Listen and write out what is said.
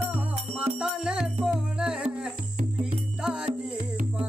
माता ने कोणे पिताजी।